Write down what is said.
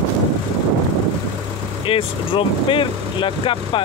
Es romper la capa